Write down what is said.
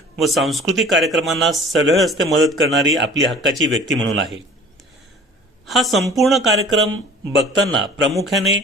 व सांस्कृतिक कार्यक्रमांना सढळ हस्ते मदत करणारी आपली हक्काची व्यक्ती म्हणून आहे. हा संपूर्ण कार्यक्रम बघताना प्रामुख्याने.